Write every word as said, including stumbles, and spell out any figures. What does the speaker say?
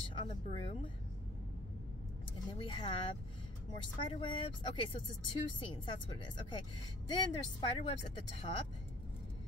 On the broom. And then we have more spider webs. Okay, so it's two scenes. That's what it is. Okay, then there's spider webs at the top.